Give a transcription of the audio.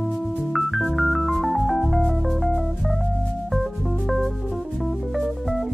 (no speech)